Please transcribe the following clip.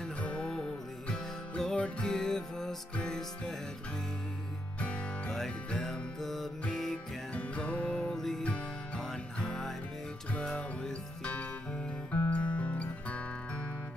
Holy. Lord, give us grace that we, like them the meek and lowly, on high may dwell with thee.